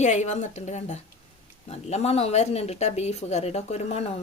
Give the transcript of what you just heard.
ആയി വന്നിട്ടുണ്ട് കണ്ട. നല്ല മണവും വരുന്നുണ്ട് കേട്ടോ. ബീഫ് കറിയുടെ ഒക്കെ ഒരു മണവും.